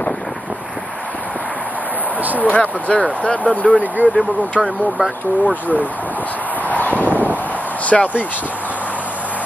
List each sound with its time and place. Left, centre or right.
2.2 s speech: right
2.5 s speech: left
3.7 s speech: right
4.6 s speech: right
5.4 s speech: right
6.7 s a sound: left
7.8 s speech: left